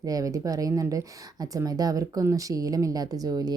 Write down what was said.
രേവതി പറയുന്നുണ്ട്, അച്ഛമ്മ ഇത് അവർക്കൊന്നും ശീലമില്ലാത്ത ജോലി.